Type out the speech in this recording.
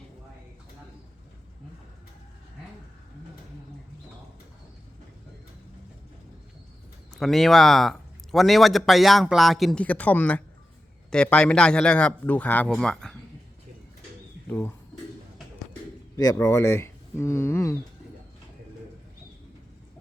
วันนี้ว่าจะไปย่างปลากินที่กระท่อมนะ แต่ไปไม่ได้ใช่แล้วครับ ดูขาผมอะดู เรียบร้อยเลย